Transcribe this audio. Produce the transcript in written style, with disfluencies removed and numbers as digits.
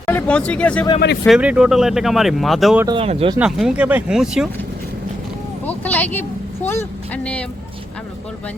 પહોંચી ગયા છે ભાઈ અમારી ફેવરેટ હોટલ, એટલે કે અમારી માધવ હોટલ. અને જોશના, હું કે ભાઈ હું છું? ભૂખ લાગી ફૂલ અને આપણો ફૂલ.